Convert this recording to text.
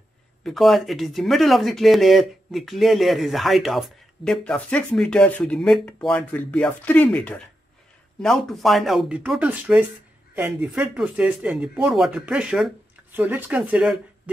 Because it is the middle of the clay layer, the clay layer has a height of depth of 6 meters, so the midpoint will be of 3 meters. Now to find out the total stress and the effective stress and the pore water pressure, so let's consider.